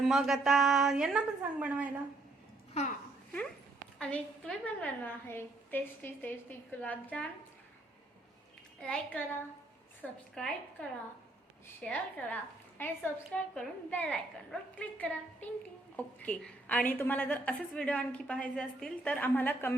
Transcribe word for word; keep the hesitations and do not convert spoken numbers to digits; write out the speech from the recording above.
मग आता यांना पण सांग बनवायला. हां, आणि तुम्ही पण बनवा हे टेस्टी टेस्टी गुलाबजाम. लाईक करा, सबस्क्राईब करा, शेअर करा आणि सबस्क्राईब करून बेल आयकॉनवर क्लिक करा. टिंग टिंग. ओके, आणि तुम्हाला जर असेच व्हिडिओ आणखी पाहायचे असतील तर आम्हाला कमेंट.